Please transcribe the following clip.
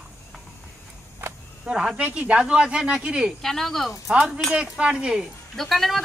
তোর হাতে কি জাদু আছে নাকি রে? কেন গো? সব দিকে এক্সপার্ট যে। দোকানের মতো।